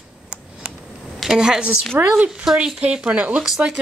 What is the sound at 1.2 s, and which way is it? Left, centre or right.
A woman's voice, centre.